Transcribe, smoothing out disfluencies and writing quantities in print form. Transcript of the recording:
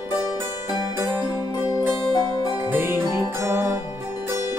Came the card.